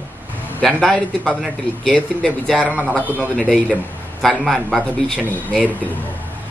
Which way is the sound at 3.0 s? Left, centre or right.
Right.